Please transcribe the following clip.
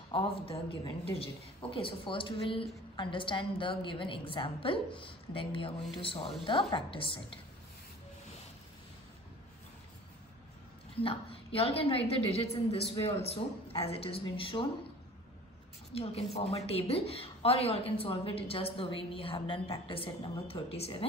of the given digit. Okay, so first we will understand the given example, then we are going to solve the practice set. Now, you all can write the digits in this way also, as it has been shown. You all can form a table or you all can solve it just the way we have done practice set number 37.